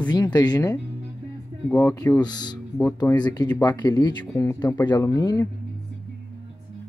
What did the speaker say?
Vintage, né? Igual aqui os botões aqui de baquelite com tampa de alumínio.